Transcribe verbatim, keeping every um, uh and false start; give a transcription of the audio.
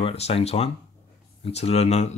At the same time, and to the